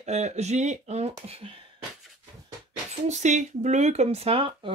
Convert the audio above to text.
J'ai un foncé bleu comme ça.